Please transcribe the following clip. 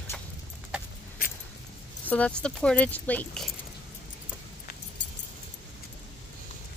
So that's the Portage Lake.